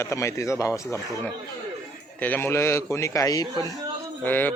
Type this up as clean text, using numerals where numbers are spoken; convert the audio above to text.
आता मैत्रीचा भाव असतो संपूर्ण, त्याच्यामुळं कोणी काही पण.